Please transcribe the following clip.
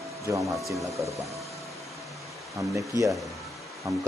जो हम हासिल न कर पाए। हमने किया है, हम।